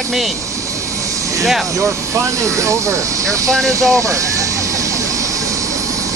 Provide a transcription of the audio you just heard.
Me. Yeah. Your fun is over. Your fun is over.